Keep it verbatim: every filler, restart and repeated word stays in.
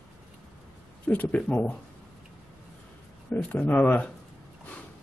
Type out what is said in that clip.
Just a bit more. Just another.